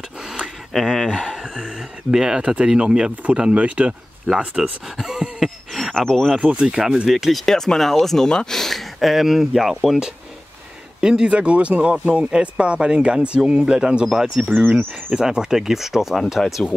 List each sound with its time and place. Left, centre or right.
0.7 s speech: centre; by 3.9 s right
4.3 s speech: centre
4.9 s speech: centre
5.4 s a sound: centre
5.9 s speech: centre
6.3 s speech: centre
6.7 s speech: centre
7.4 s speech: centre
9.1 s speech: centre
11.0 s speech: centre